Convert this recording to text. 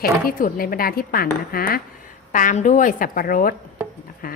แข็งที่สุดในบรรดาที่ปั่นนะคะ ตามด้วยสับปะรดนะคะ